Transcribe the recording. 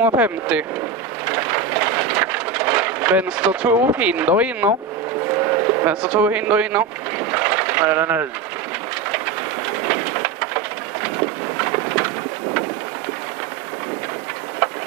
250. Vänster 2 hinder inåt. Vänster 2 hinder inåt. Vad är det nu?